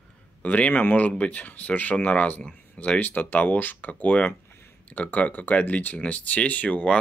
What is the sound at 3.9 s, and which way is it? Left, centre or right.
Speech, left.